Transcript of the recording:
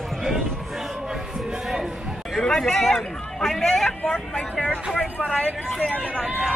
I may have marked my territory, but I understand that I'm